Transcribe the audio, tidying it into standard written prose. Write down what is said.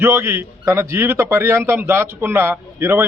ఉద్యోగి తన జీవిత పర్యంతం దాచుకున్న 20